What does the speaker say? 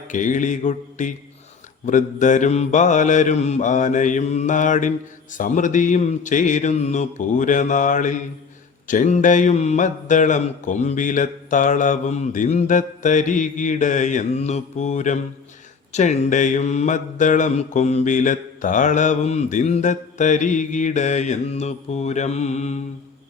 കേളികൊട്ടി. വൃദ്ധരും ബാലരും ആനയും നാടിൻ സമൃദ്ധിയും ചേരുന്നു പൂരനാളിൽ. ചെണ്ടയും മദ്ദളം കൊമ്പിലത്താളവും ദിന്തത്തരികിടയെന്നു പൂരം. ചെണ്ടയും മദ്ദളം കൊമ്പിലത്താളവും ദിന്തത്തരികിടയെന്നു പൂരം.